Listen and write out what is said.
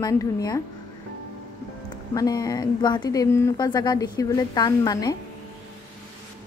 ইমান ধুনীয়া, মানে গুৱাহাটীত এনেকুৱা জেগা দেখিবলৈ টান মানে।